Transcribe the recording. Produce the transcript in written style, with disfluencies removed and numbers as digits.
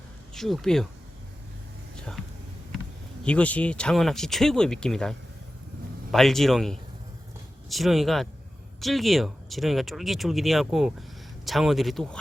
쭉 빼요. 자, 이것이 장어낚시 최고의 미끼입니다. 말지렁이. 지렁이가 찔개요. 지렁이가 쫄깃쫄깃해갖고 장어들이 또.